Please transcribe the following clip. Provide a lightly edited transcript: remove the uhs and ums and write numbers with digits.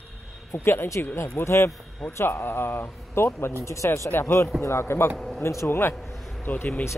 Phụ kiện anh chị có thể mua thêm, hỗ trợ tốt và nhìn chiếc xe sẽ đẹp hơn, như là cái bậc lên xuống này. Rồi thì mình sẽ.